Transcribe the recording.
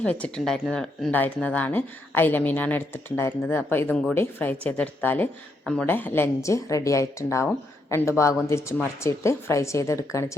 വെച്ചിട്ടുണ്ടായിരുന്നതാണ്. അയിലമീനാണ് എടുത്തിട്ടുണ്ടായിരുന്നത്. അപ്പോൾ ഇതും കൂടി ഫ്രൈ ചെയ്തെടുത്താൽ നമ്മുടെ ലഞ്ച് റെഡി ആയിട്ടുണ്ടാവും. രണ്ട് ഭാഗവും തിരിച്ച് മറിച്ചിട്ട് ഫ്രൈ ചെയ്തെടുക്കുകയാണ്.